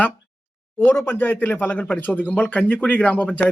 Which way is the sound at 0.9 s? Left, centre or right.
Left.